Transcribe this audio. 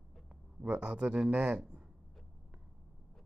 But other than that,